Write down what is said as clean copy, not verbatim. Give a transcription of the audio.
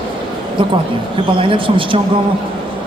Dokładnie. Chyba najlepszą ściągą.